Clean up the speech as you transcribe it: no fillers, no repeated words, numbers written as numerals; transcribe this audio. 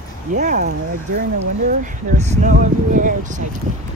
Yeah, like during the winter, there's snow everywhere, just like.